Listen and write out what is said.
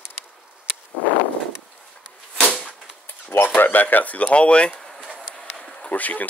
Walk right back out through the hallway. Of course, you can